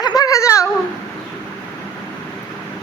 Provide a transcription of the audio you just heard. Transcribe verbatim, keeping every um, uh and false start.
বাড়া যাও।